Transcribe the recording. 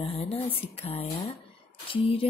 रहना सिखाया। चीर।